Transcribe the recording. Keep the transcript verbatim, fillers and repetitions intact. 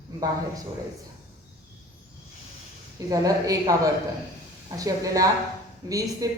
बाहेर सोडायचं. हे झालं एक आवर्तन. अशी आपल्याला वीस ते.